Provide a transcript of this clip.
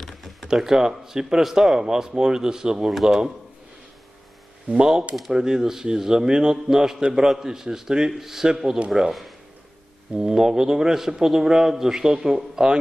Така си представям, аз може да се заблуждавам. Малко преди да си заминат, нашите брати и сестри се подобряват. Много добре се подобряват, защото